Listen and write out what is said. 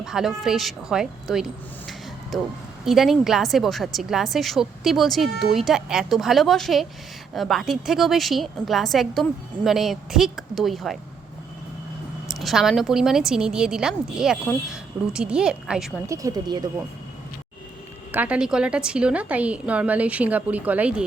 ভালো ফ্রেশ হয় তৈরি। তো ইদানিং গ্লাসে বসাচ্ছি। গ্লাসে সত্যি বলছি দইটা এত ভালো বসে, বাটির থেকেও বেশি গ্লাসে একদম মানে ঠিক দই হয়। সামান্য পরিমাণে চিনি দিয়ে দিলাম, দিয়ে এখন রুটি দিয়ে আয়ুষ্মানকে খেতে দিয়ে দেবো। কাটালি কলাটা ছিল না, তাই নর্মালি সিঙ্গাপুরি কলাই দিয়ে।